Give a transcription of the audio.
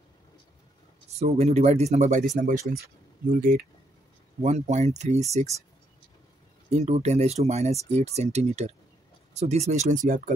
So when you divide this number by this number, students, you will get 1.36 into 10 raised to minus 8 centimeter. So this way, students, you have to